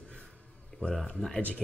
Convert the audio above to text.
But I'm not educated.